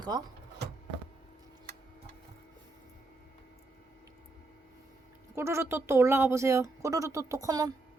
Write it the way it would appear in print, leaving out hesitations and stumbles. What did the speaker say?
이거? 꾸르르 또또 올라가 보세요. 꾸르르 또또 come on.